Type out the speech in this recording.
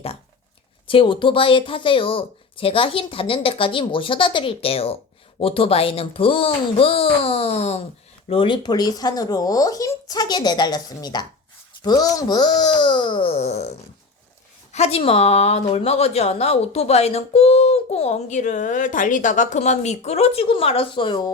제 오토바이에 타세요. 제가 힘 닿는 데까지 모셔다 드릴게요. 오토바이는 붕붕 롤리폴리 산으로 힘차게 내달렸습니다. 붕붕. 하지만 얼마 가지 않아 오토바이는 꽁꽁 언 길을 달리다가 그만 미끄러지고 말았어요.